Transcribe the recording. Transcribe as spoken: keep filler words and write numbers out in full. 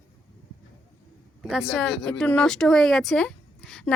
গাছটা একটু নষ্ট হয়ে গেছে।